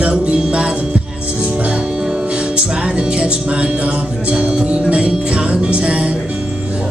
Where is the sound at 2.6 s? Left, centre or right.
Right.